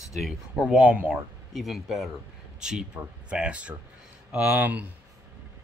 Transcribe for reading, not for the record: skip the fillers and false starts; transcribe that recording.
Do. Or Walmart, even better, cheaper, faster.